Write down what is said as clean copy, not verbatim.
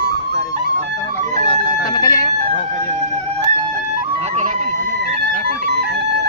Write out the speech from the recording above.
તમે કરી આવ્યા? હા, તો રાખો ને, રાખો ને.